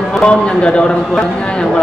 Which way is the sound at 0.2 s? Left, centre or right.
Centre.